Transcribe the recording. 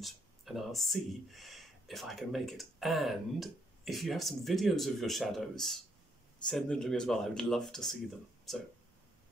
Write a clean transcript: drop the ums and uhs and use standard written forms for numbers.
And I'll see if I can make it. And if you have some videos of your shadows, send them to me as well. I would love to see them. So.